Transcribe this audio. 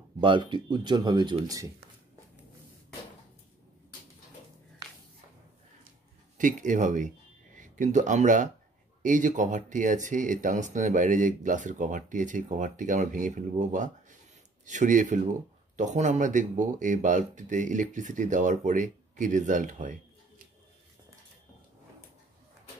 বাল্বটি উজ্জ্বলভাবে জ্বলছে। ঠিক এভাবেই। কিন্তু আমরা এই যে কভারটি আছে, এই টাংস্টেনের বাইরে যে গ্লাসের কভারটি আছে, এই কভারটিকে আমরা ভেঙে ফেলবো বা সরিয়ে ফেলবো। তখন আমরা দেখব এই বাল্বটিতে ইলেকট্রিসিটি দেওয়ার পরে কি রেজাল্ট হয়।